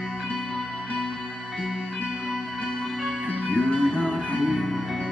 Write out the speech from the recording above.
And you're not here.